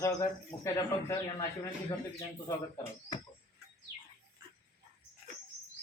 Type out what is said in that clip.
स्वागत. मुख्याध्यापक सर यांना अशी विनंती करतो की त्यांचं स्वागत करावं.